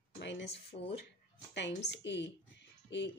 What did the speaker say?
Minus 4 times a. A.